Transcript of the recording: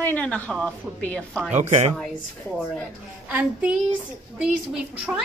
9.5 would be a fine size for it. And these we've tried.